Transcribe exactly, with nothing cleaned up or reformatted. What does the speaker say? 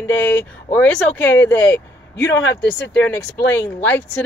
Day, or it's okay that you don't have to sit there and explain life to